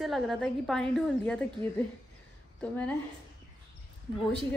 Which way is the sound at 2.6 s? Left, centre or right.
Centre.